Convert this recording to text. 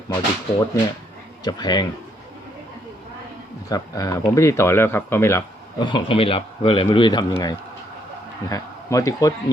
Multicote เนี่ยจะแพง นะครับผมไม่ติดต่อแล้วครับเขาไม่รับเขาไม่รับก็เลยไม่รู้จะทำยังไง นะฮะ Multicote.